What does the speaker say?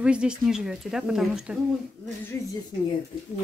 Вы здесь не живете, да? Потому что... Нет, Ну, жить здесь не.